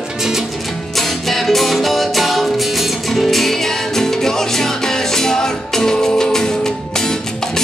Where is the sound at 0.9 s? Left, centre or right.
Centre.